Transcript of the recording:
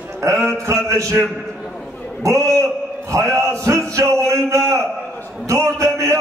Evet kardeşim, bu hayasızca oyuna dur demeye.